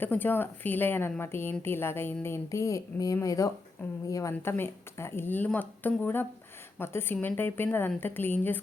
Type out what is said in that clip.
కొంచెం ఫీల్ అయ్యాను అనమాట, ఏంటి ఇలాగ అయింది ఏంటి, మేము ఏదో ఇవంతా ఇల్లు మొత్తం కూడా మొత్తం సిమెంట్ అయిపోయింది, అదంతా క్లీన్.